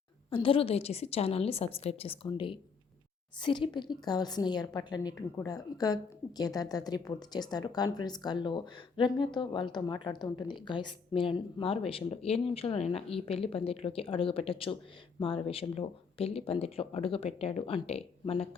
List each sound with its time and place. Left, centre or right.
0.3 s a woman's voice: left